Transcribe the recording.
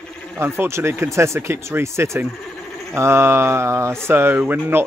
Unfortunately, Contessa keeps resitting, so we're not